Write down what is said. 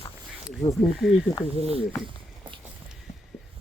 Як зазнімкуєте, то вже не видно.